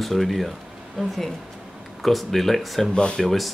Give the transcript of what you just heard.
Already. Okay. Because they like sandbath, they always